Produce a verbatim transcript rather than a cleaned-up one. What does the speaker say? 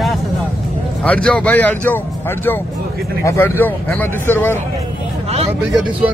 हट जाओ भाई, हट जाओ, हट जाओ, आप हट जाओ। अहमद इस वर, अहमद भैया this.